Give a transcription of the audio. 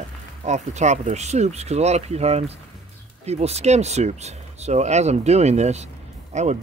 Off the top of their soups, because a lot of times people skim soups. So as I'm doing this, I would